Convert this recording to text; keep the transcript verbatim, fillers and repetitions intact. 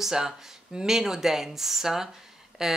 Meno densa.